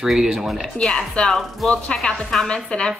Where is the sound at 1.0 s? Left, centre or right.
Centre.